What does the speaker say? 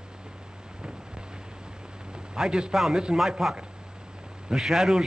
I just found this in my pocket. The Shadow's